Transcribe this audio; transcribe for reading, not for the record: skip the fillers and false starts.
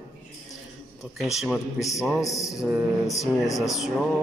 Donc كاين schéma de puissance، signalisation.